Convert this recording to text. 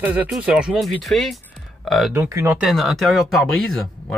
À tous, alors je vous montre vite fait. Donc une antenne intérieure de pare-brise. Voilà.